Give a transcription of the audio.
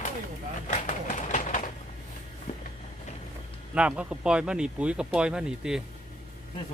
น้ำเขาก็ปล่อยมานี่ปุ๋ยก็ปล่อยมานี่ติ